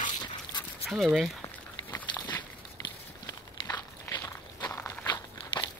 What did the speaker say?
Hello, Ray.